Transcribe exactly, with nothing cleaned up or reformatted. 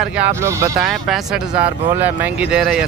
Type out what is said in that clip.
करके आप लोग बताएं, पैंसठ हज़ार बोल है, महंगी दे रही है।